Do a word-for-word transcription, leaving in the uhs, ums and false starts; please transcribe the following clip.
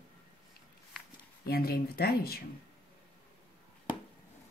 И Андреем Витальевичем.